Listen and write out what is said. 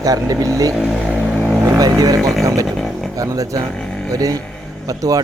Current bill ഒരു പരിധി വരെ കുറക്കാൻ പറ്റും. കാരണം എന്താ വെച്ചാൽ ഒരു 10.